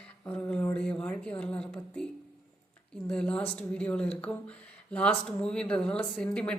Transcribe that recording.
அவர்களுடைய வாழ்க்கை வரலாறை பற்றி இந்த லாஸ்ட் வீடியோவில் இருக்கும். Last மூவின்றதுனால sentiment.